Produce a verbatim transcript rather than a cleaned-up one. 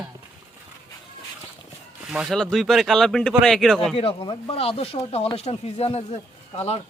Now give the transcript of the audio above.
মাশাআল্লাহ, দুই পারে কালার প্রিন্ট পরে একই রকম। একই রকম, একবার আদর্শ একটা হলস্টাইন ফ্রিজিয়ানের যে কালার।